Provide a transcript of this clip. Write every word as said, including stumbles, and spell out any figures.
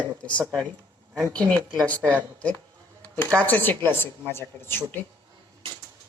होते सकाळी. आणखीन एक ग्लास तयार होते. हे काचेचे ग्लास आहेत माझ्याकडे छोटे.